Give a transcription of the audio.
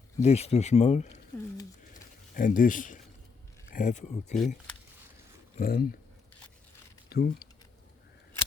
This too small, and this have okay. One, two.